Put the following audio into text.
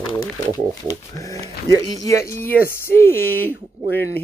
You see, when